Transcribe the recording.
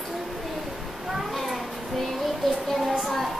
And very dangerous.